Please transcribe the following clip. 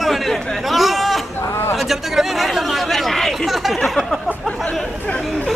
जब तक।